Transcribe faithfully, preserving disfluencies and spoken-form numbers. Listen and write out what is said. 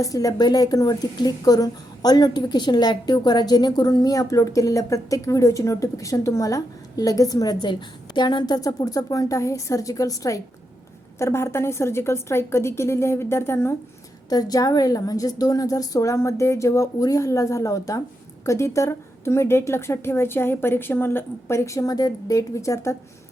असलेल्या bell आयकनवरती click करून all नोटिफिकेशनला active करा, जेणेकरून मी अपलोड केलेल्या प्रत्येक व्हिडिओची नोटिफिकेशन तुम्हाला लगेच मिळत जाईल. त्यानंतरचा पुढचा पॉईंट आहे सर्जिकल स्ट्राईक. तर भारताने सर्जिकल स्ट्राईक कधी केलेली आहे विद्यार्थ्यांनो? तर ज्या वेळेला, म्हणजेच दोन हजार सोळामध्ये जेव्हा उरी हल्ला झाला होता. कधी? तर तुम्ही डेट लक्षात ठेवायची आहे, परीक्षेम परीक्षेमध्ये डेट विचारतात.